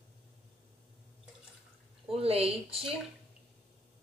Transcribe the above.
O leite.